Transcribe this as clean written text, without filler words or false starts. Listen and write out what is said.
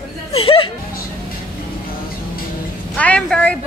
I am very